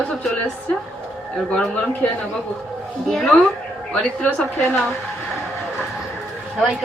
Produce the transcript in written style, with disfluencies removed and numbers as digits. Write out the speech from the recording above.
সব চলে এসছে, এবার গরম গরম খেয়ে নাও বাবু। বুবলু, অরিত্র সব খেয়ে নাও। সবাই।